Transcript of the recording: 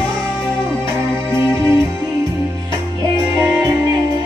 Ati iki yen.